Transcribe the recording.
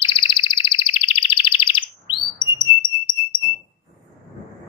(no speech)